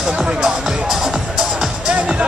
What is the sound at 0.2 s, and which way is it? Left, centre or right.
Music, centre.